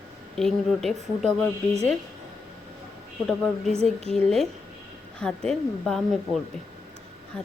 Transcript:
Ring রোডে foot over ব্রিজে গেলে হাতের বামে পড়বে।